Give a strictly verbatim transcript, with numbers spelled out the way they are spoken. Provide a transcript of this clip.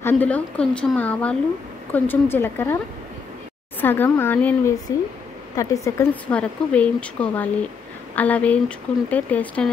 అందులో కొంచెం ఆవాలు, కొంచెం జీలకర్ర, సగం ఆనియన్ వేసి థర్టీ సెకండ్స్ వరకు వేయించుకోవాలి. అలా వేయించుకుంటే టేస్ట్ అనేది.